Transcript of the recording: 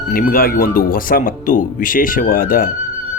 ನಿಮಗಾಗಿ ಒಂದು ಹೊಸ ಮತ್ತು ವಿಶೇಷವಾದ.